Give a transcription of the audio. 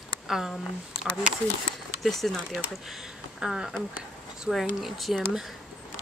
Obviously, this is not the outfit. I'm just wearing gym.